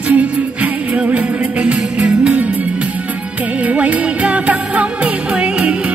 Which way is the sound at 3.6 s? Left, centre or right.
Right.